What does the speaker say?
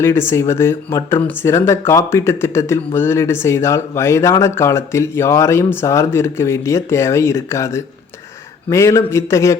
முதலீடு செய்வது மற்றும் சிறந்த காப்பீட்டு திட்டத்தில் முதலீடு செய்தால் வயதான காலத்தில் யாரையும் சார்ந்து இருக்க வேண்டிய தேவை இருக்காது. மேலும் இத்தகைய